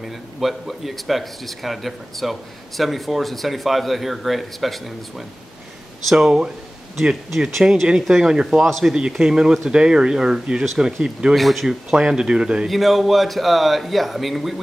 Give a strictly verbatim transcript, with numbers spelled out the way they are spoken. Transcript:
I mean, what, what you expect is just kind of different. So seventy-fours and seventy-fives out here are great, especially in this wind. So do you, do you change anything on your philosophy that you came in with today, or, or you're just gonna keep doing what you plan to do today? You know what? Uh, yeah, I mean, we, we